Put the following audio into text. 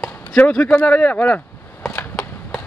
Tire le truc en arrière, voilà.